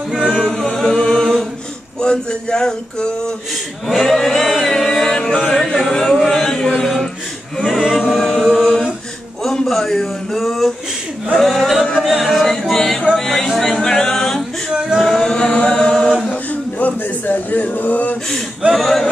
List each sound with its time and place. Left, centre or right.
0.1 s choir: centre
0.4 s chant: centre
3.8 s chant: centre
5.6 s speech: centre
6.8 s a sound: centre
7.5 s a capella: centre
9.4 s a man's voice: centre
12.0 s a sound: centre
13.6 s a capella: centre
14.7 s male singing: centre
15.0 s chant: centre
16.3 s a sound: left
18.8 s speech: centre